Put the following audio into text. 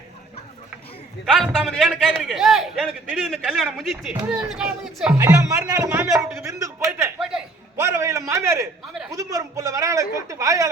காலதாமதம் ஏன்னு கேக்குறீங்க? எனக்கு திடீர்னு கல்யாணம் முடிஞ்சிச்சு. ஐயா, மறுநாள் மாமியார் வீட்டுக்கு விருந்துக்கு போயிட்டேன். போற வழியில மாமியார் புதுமரம் புள்ள வராங்களே சொல்லிட்டு வாயால.